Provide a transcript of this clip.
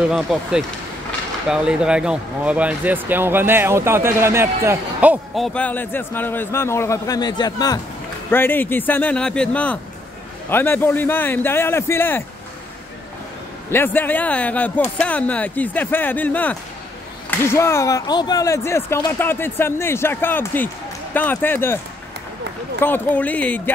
Remporté par les Dragons. On reprend le disque et on remet, on tentait de remettre. Oh, on perd le disque malheureusement, mais on le reprend immédiatement. Brady qui s'amène rapidement. Remet pour lui-même, derrière le filet. Laisse derrière pour Sam qui se défait habilement du joueur. On perd le disque, on va tenter de s'amener. Jacob qui tentait de contrôler et